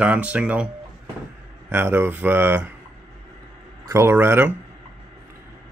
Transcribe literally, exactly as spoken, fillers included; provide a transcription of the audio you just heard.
Time signal out of uh, Colorado.